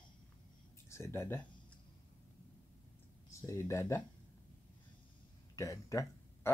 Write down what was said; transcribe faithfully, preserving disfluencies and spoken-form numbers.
Say dada. Say dada. Dada.